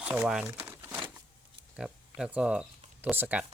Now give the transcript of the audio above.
ชวาน ครับแล้วก็ตัวสกัด